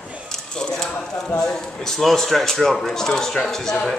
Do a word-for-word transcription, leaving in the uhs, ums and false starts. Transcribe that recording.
It's slow stretch rope, but it still stretches a bit.